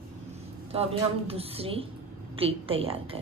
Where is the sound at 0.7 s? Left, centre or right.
Centre.